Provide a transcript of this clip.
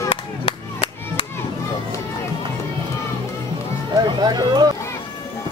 Hey, back her up.